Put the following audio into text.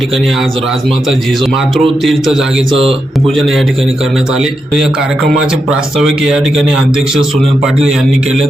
ठिकाणी आज राजमाता जिजाऊ मातृतीर्थ जागेचं पूजन या ठिकाणी करण्यात आले. या कार्यक्रमाचे प्रास्ताविक या ठिकाणी अध्यक्ष सुनील पाटील यांनी केले.